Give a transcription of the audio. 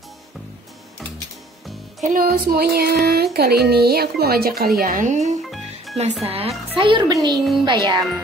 Halo semuanya, kali ini aku mau ajak kalian masak sayur bening bayam.